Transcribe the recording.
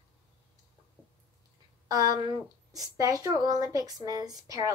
Special Olympics means.